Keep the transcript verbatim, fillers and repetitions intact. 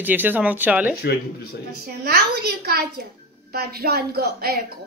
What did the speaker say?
Все замолчали. Еще один плюс один. Профессионал или Катя? По Джанго Эко.